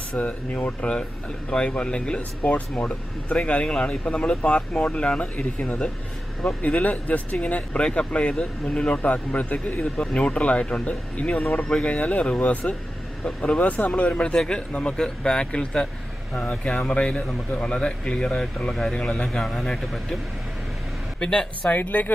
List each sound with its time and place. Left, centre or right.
0.2 s speech: left
2.4 s speech: left
9.9 s speech: centre
19.4 s a man's voice: centre
21.2 s speech: left
21.6 s speech: left